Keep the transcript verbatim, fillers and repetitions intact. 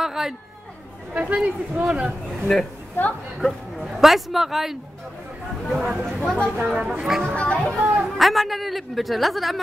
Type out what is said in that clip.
Rein. Beiß mal nicht Zitrone. Ne. Doch. Beiß mal rein. Einmal an deine Lippen bitte. Lass es einmal.